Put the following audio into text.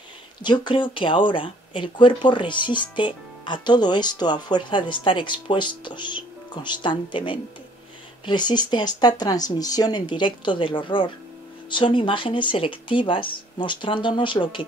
Yo creo que ahora el cuerpo resiste a todo esto a fuerza de estar expuestos constantemente. Resiste a esta transmisión en directo del horror. Son imágenes selectivas mostrándonos lo que